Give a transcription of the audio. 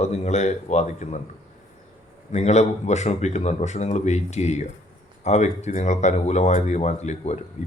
അത് നിങ്ങളെ ബാധിക്കുന്നുണ്ട്, നിങ്ങളെ വിഷമിപ്പിക്കുന്നുണ്ട്. പക്ഷെ നിങ്ങൾ വെയിറ്റ് ചെയ്യുക. ആ വ്യക്തി നിങ്ങൾക്ക് അനുകൂലമായ തീരുമാനത്തിലേക്ക് വരും.